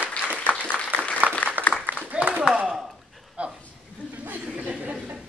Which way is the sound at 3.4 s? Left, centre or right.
Right.